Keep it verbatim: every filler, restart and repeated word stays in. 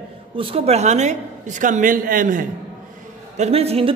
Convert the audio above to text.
उसको बढ़ाने इसका मेन एम है। That means Hindu.